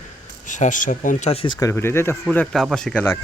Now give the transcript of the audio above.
750 square feet. এটা ফুল একটা আবাসিক এলাকা।